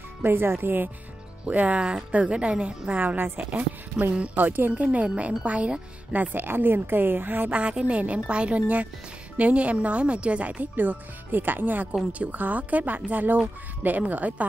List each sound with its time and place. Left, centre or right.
0.2 s speech: right
1.5 s a woman's voice: right
7.5 s a woman's voice: right